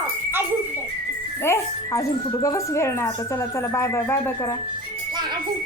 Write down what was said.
ए, अजून कुठं ग बस, वेळ नाही आता. चला चला, bye bye bye bye करा. अजून.